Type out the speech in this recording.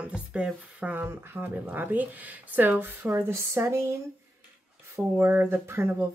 This bib from Hobby Lobby. So for the setting for the printable